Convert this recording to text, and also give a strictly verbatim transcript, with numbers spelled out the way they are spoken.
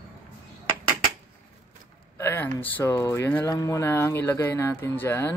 Ayan, so yun na lang muna ang ilagay natin dyan.